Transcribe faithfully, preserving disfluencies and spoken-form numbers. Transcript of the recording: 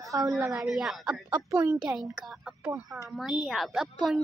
Foul लगा दिया। अब अब पॉइंट है इनका, अब हाँ मान लिया, अब अब पॉइंट।